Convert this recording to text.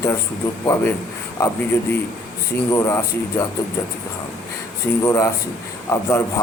সুযোগ পাবেন আপনি যদি সিংহ রাশির জাতক জাতিকা হন। সিংহ রাশি আপনার।